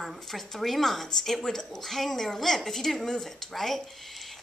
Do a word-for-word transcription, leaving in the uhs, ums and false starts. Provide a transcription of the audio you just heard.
For three months, it would hang there limp if you didn't move it, right?